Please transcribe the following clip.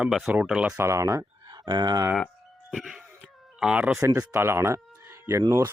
Bus റൂട്ടുള്ള സ്ഥലമാണ്. 6.5 cent സ്ഥലമാണ്. 800.